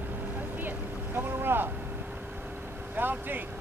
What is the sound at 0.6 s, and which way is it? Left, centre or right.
Boat, right.